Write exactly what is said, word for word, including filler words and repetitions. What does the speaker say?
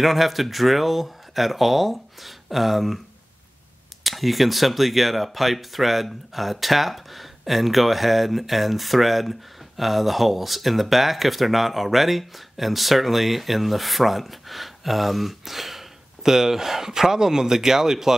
You don't have to drill at all. Um, you can simply get a pipe thread uh, tap and go ahead and thread uh, the holes in the back if they're not already, and certainly in the front. Um, the problem of the galley plug